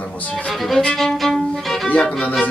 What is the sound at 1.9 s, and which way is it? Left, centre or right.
Music, left.